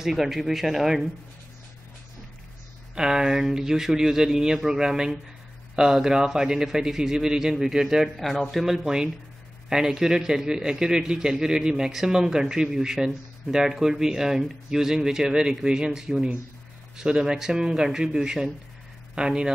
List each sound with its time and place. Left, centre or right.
0.0 s speech: centre
2.9 s speech: centre
8.2 s speech: centre
8.6 s speech: centre